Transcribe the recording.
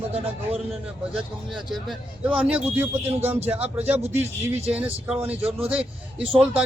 બંગાળના ગવર્નર અને બજાજ કંપનીના ચેરમેન એવા અનેક ઉદ્યોગપતિનું ગામ છે. આ પ્રજા બુદ્ધિજીવી છે, એને શીખવાડવાની જરૂર નથી. એ 16 તારીખ.